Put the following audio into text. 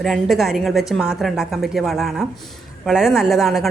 രണ്ട് കാര്യങ്ങൾ വെച്ച് മാത്രം ഉണ്ടാക്കാൻ പറ്റിയ വളമാണ്. വളരെ നല്ലതാണ്.